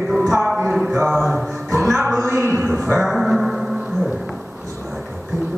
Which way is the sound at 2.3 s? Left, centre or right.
Right.